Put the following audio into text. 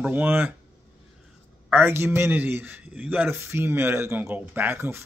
Number one, argumentative. If you got a female that's gonna go back and